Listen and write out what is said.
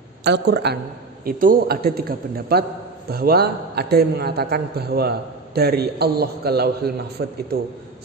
Al-Quran itu ada tiga pendapat, bahwa ada yang mengatakan bahwa dari Allah ke Lauhul Mahfudz itu